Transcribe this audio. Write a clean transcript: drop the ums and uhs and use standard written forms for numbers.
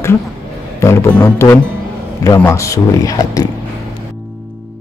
Jangan lupa menonton drama Suri Hati.